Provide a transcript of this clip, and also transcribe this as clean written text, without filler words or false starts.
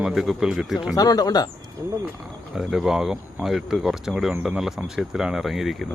മദ്യക്കുപ്പികൾ കിട്ടിയിട്ടുണ്ട്. അതിന്റെ ഭാഗമായിട്ട് കുറച്ചും കൂടി ഉണ്ടെന്നുള്ള സംശയത്തിലാണ് ഇറങ്ങിയിരിക്കുന്നത്.